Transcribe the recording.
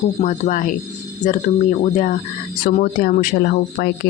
खूप महत्त्व आहे. जर तुम्ही उद्या सोमवती अमावस्येला हा उपाय केला.